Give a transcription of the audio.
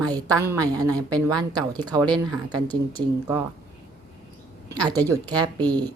ม่ตั้งใหม่อันไหนเป็นว่านเก่าที่เขาเล่นหากันจริง ๆ ก็ อาจจะหยุดแค่ปี